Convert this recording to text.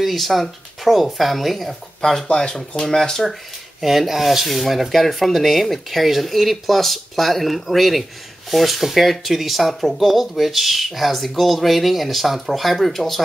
The Silentpro family of power supplies from Cooler Master, and as you might have gathered from the name, it carries an 80 plus platinum rating. Of course, compared to the Silentpro Gold, which has the gold rating, and the Silentpro Hybrid, which also